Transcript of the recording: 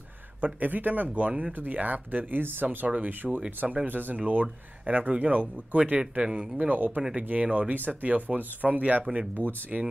But every time I've gone into the app, there is some sort of issue. It sometimes doesn't load, and I have to, quit it and, open it again or reset the earphones from the app when it boots in.